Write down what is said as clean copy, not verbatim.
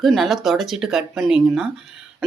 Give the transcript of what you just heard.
நல்லா தொடச்சிட்டு கட் பண்ணிங்கன்னா.